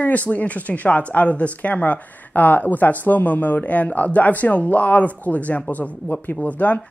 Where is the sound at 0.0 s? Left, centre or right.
Left.